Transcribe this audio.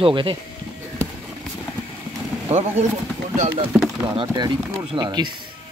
हो गए थे। पकड़ पकड़, डाल डाल। सलारा टैडी, प्योर सलारा। 21।